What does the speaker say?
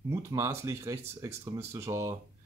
Mutmaßlich rechtsextremistischer